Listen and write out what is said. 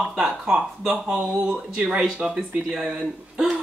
That cough the whole duration of this video, and